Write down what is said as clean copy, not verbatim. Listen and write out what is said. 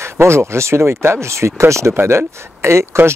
Bonjour, je suis Loïc Tab, je suis coach de paddle et coach.